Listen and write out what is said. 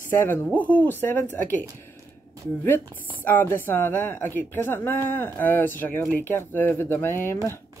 7, woohoo, 7, ok. 8 en descendant. Ok, présentement, si je regarde les cartes vite de même.